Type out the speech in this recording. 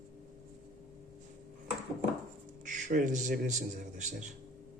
Şöyle dizebilirsiniz arkadaşlar.